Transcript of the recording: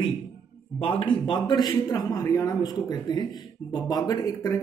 बागड़ी, बागड़ क्षेत्र हम हरियाणा में उसको कहते हैं। बागड़ एक तरह।